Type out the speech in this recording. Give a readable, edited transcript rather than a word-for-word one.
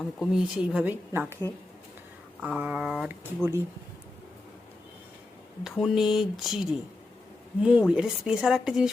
আমি কমিয়েছি এইভাবেই না খেয়ে। আর কি বলি, ধনে জিরে মৌরি, এটা স্পেশাল একটা জিনিস।